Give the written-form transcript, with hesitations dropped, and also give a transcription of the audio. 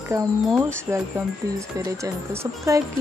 Most welcome. Please मेरे channel को subscribe.